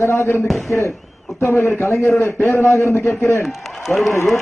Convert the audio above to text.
மகனாக இருந்து கேட்கிறேன், முத்தமிழர் கலைஞருடைய பேரனாக இருந்து கேட்கிறேன். வருகிற.